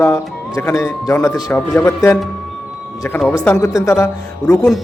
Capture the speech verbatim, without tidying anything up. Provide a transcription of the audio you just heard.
যেখানে জগন্নাথের সেবা পূজা করতেন, যেখানে অবস্থান করতেন তারা রুকুন।